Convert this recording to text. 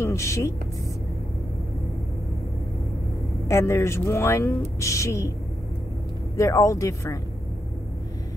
Sheets. And there's one sheet. They're all different.